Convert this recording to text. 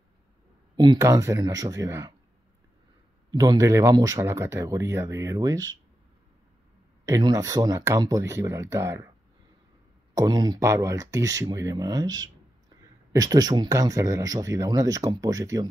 Un cáncer en la sociedad, donde elevamos a la categoría de héroes, en una zona campo de Gibraltar, con un paro altísimo y demás. Esto es un cáncer de la sociedad, una descomposición.